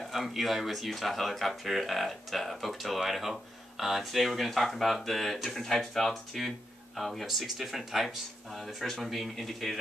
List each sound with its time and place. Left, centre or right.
0.0 s speech: centre